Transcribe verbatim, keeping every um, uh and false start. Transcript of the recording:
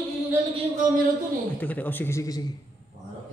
Ilalagay yung camera dun eh. Ay, teka, teka. Oh, sige, sige, sige.